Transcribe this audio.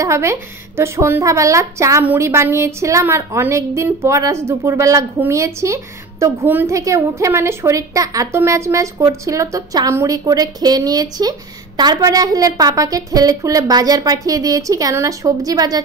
হবে। তো সন্ধ্যাবেলা চা মুড়ি বানিয়েছিলাম, আর অনেক দিন পর আজ দুপুরবেলা ঘুমিয়েছি। তো ঘুম থেকে উঠে মানে শরীরটা এত ম্যাচ ম্যাচ করছিল, তো চা মুড়ি করে খেয়ে নিয়েছি। তারপরে আহিলের পাপাকে ঠেলে ঠুলে বাজার পাঠিয়ে দিয়েছি, কেননা সবজি বাজার।